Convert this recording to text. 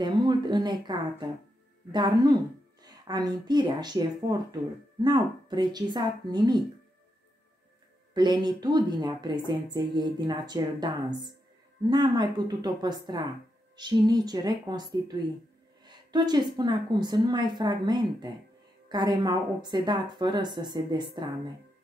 De mult înecată. Dar nu, amintirea și efortul n-au precizat nimic. Plenitudinea prezenței ei din acel dans n-am mai putut-o păstra și nici reconstitui. Tot ce spun acum sunt numai fragmente care m-au obsedat fără să se destrame.